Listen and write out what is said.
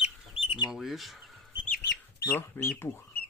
Малыш. Да, Винни-Пух.